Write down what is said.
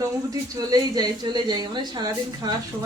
মুখটি চলেই যায় চলে যায়, মানে সারাদিন খাওয়ার সময়।